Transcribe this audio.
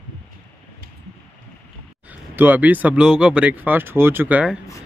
तो अभी सब लोगों का ब्रेकफास्ट हो चुका है।